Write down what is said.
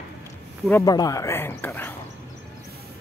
पूरा बड़ा है भयंकर।